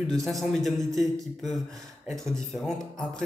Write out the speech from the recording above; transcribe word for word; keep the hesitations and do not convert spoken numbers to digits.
De cinq cents médiumnités qui peuvent être différentes. Après,